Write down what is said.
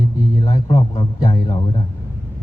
ยินดียินร้ายครอบงำใจเราก็ได้